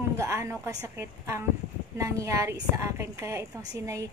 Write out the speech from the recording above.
Kung gaano kasakit ang nangyari sa akin. Kaya itong si